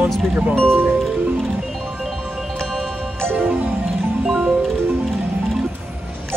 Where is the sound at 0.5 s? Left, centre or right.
Centre.